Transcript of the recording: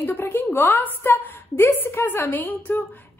Para quem gosta desse casamento.